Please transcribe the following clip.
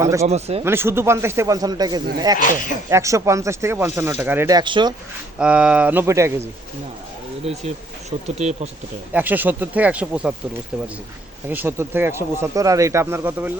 কম আছে। মানে শুধু 50 থেকে 55 টাকা কেজি না, 150 থেকে 55 টাকা। আর এটা 190 টাকা কেজি। না, এটা হচ্ছে 70 থেকে 75 টাকা। 170 থেকে 175, বুঝতে পারছি। 170 থেকে 175। আর এটা আপনার কত বললেন?